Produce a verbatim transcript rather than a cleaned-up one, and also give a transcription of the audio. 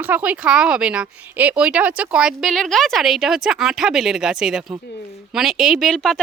মাখা খই খাওয়া হবে না। এ ওইটা হচ্ছে কয়েক বেলের গাছ আর এইটা হচ্ছে আঠা বেলের গাছ। এই দেখো, মানে এই বেলপাতা।